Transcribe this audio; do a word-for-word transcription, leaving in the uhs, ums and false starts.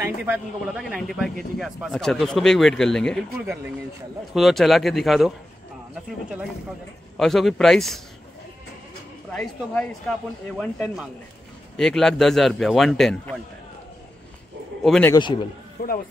Ninety five तुमको बोला था कि नाइन्टी फाइव के जी के आसपास। अच्छा, तो उसको भी एक वेट कर लेंगे। बिल्कुल कर लेंगे इंशाल्लाह। उसको थोड़ा चला के दिखा दो। हाँ, नस्ल को चला के दिखाओ जरा। और इसका कोई प्राइस? प्राइस तो भाई इसका अपन ए वन टेन मांग रहे हैं। एक लाख दस हज़ार रुपया, one ten. One ten. वो भी नेगोशिएबल। थोड़ा बहुत।